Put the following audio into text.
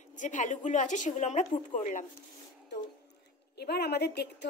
যে ভ্যালুগুলো আছে সেগুলো আমরা পুট করলাম। তো এবার আমাদের দেখতে